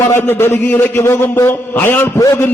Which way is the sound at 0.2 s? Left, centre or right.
Left.